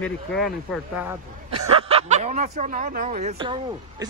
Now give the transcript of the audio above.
Americano, importado. Não é o nacional, não. Esse é o...